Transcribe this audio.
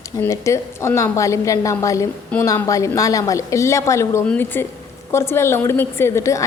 എന്നിട്ട് ഒന്നാം പാലും രണ്ടാം പാലും മൂന്നാം പാലും നാലാം പാലും എല്ലാ പാലും കൂടി ഒന്നിച്ച് കുറച്ച് വെള്ളം കൂടി മിക്സ് ചെയ്തിട്ട്.